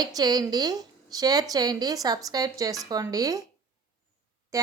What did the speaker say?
Like చేయండి, share చేయండి, subscribe చేసుకోండి.